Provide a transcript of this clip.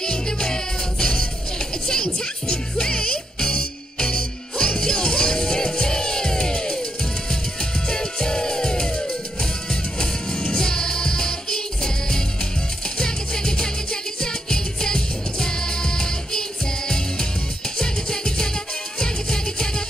The rails. A train taxi crew. Honk your horn, choo-choo! Choo-choo! Chuggington. Chugga, chugga, chugga, chugga, Chuggington. Chuggington. Chugga, chugga, chugga, chugga, chugga, chugga.